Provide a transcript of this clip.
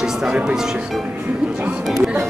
300 repríz všechno.